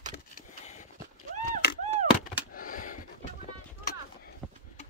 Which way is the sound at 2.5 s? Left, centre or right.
Left.